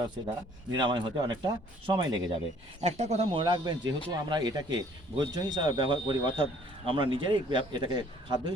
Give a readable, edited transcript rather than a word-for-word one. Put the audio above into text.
সেটা নিরাময় হতে অনেকটা সময় লেগে যাবে। একটা কথা মনে রাখবেন, যেহেতু আমরা এটাকে ভোজ্য হিসাবে ব্যবহার করি, অর্থাৎ আমরা নিজেরাই এটাকে খাদ্য।